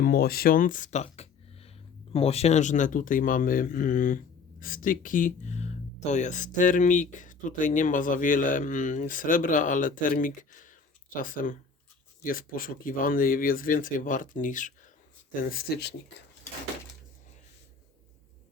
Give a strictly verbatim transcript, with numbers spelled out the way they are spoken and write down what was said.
Mosiądz, tak. Mosiężne tutaj mamy mm, styki. To jest termik. Tutaj nie ma za wiele mm, srebra, ale termik czasem jest poszukiwany, jest więcej wart niż ten stycznik.